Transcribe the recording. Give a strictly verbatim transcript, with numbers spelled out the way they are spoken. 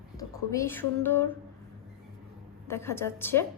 তো খুবই সুন্দর দেখা যাচ্ছে।